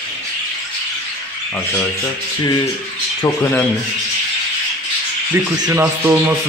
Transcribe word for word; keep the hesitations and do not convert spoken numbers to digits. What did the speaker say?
Arkadaşlar tüy çok önemli. Bir kuşun hasta olması